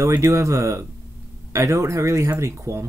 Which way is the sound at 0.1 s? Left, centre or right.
Right.